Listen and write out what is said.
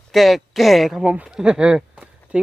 แก่ๆครับผม ทิ้ง